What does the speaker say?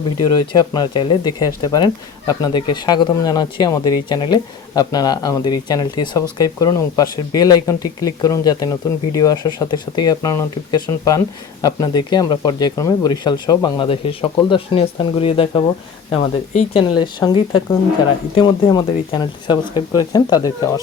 Video রয়েছে, আপনারা চাইলে দেখে আসতে পারেন। আপনাদেরকে স্বাগতম জানাচ্ছি আমাদের এই চ্যানেলে। আপনারা আমাদের এই চ্যানেলটি সাবস্ক্রাইব করুন এবং পাশের বেল আইকনটি ক্লিক করুন, যাতে নতুন ভিডিও আসার সাথে সাথেই আপনারা নোটিফিকেশন পান। আপনাদেরকে আমরা পর্যায়ক্রমে বরিশাল সহ বাংলাদেশের সকল দর্শনীয় স্থান ঘুরিয়ে দেখাবো। আমাদের এই চ্যানেলের সঙ্গেই থাকুন। যারা ইতিমধ্যে আমাদের এই চ্যানেলটি সাবস্ক্রাইব করেছেন তাদেরকে।